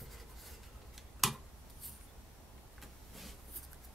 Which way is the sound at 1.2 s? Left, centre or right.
Centre.